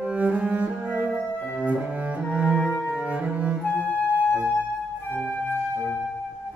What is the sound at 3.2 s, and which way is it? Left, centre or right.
Music, right.